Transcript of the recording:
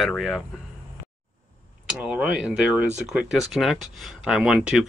Battery out. Alright, and there is the quick disconnect. I'm one tube.